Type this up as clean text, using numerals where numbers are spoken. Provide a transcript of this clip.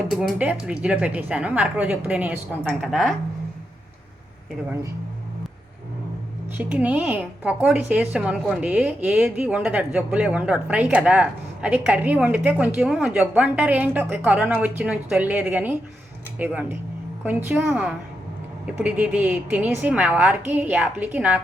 కొద్దిగుంటే ఫ్రిడ్జ్లో పెట్టేశాను, మరొక రోజు ఎప్పుడైనా వేసుకుంటాం కదా. ఇదిగోండి చికెన్ పకోడీ చేస్తాం అనుకోండి, ఏది ఉండదు, జబ్బులే ఉండదు, ఫ్రై కదా. అది కర్రీ వండితే కొంచెం జబ్బు అంటారు ఏంటో, కరోనా వచ్చి నుంచి తొల్లేదు. కానీ ఇదిగోండి కొంచెం ఇప్పుడు ఇది తినేసి మా వారికి యాప్లికి నాకు.